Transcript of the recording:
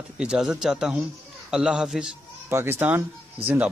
इजाज़त चाहता हूँ। अल्लाह हाफिज़। पाकिस्तान जिंदाबाद।